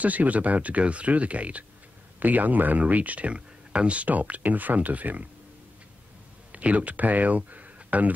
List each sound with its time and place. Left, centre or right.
0.0 s speech: right
2.1 s speech: right
6.5 s speech: right